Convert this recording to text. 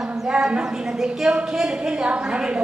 यार, बुढ़ी ने देख के वो खेल खेल अपने।